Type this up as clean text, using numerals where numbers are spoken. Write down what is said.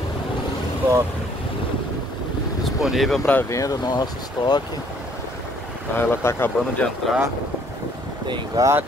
Top. Disponível para venda no nosso estoque. Tá, ela tá acabando de entrar. Tem engate.